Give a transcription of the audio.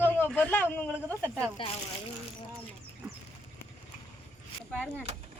உங்க பொருள் அவங்கவுங்களுக்கு தான் செட் ஆகும். பாருங்க.